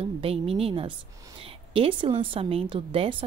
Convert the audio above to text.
Também, meninas, esse lançamento dessa